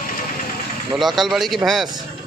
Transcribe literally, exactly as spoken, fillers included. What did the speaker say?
बोलो अकल बड़ी की भैंस?